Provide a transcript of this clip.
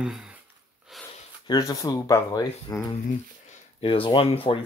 Here's the food, by the way. It is 1:45.